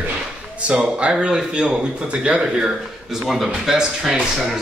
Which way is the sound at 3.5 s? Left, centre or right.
Centre.